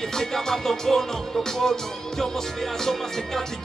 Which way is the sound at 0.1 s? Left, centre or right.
Centre.